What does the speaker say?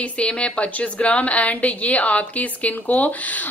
Same है 25 ग्राम। And ये आपकी स्किन को